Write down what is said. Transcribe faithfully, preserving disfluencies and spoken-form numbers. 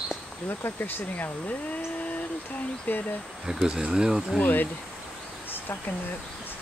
They look like they're sitting on a little tiny bit of There goes a little tiny wood stuck in the.